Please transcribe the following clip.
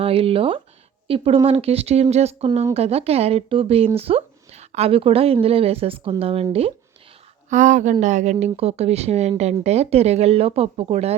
ఆయిల్లో ఇప్పుడు మనకి స్టీమ్ చేసుకున్నాం కదా క్యారెట్, బీన్స్, అవి కూడా ఇందులో వేసేసుకుందామండి. ఆగండి ఆగండి, ఇంకొక విషయం ఏంటంటే తిరగల్లో పప్పు కూడా.